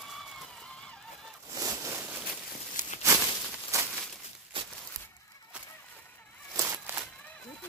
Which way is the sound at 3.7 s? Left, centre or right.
Right.